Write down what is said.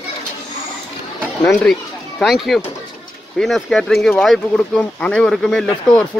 நன்றி, thank you. Venus catering வாய்ப்பு கொடுக்கும் அனைவருக்குமே left over food.